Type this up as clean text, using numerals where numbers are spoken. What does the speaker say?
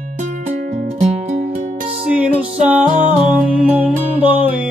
Sinussa on mun.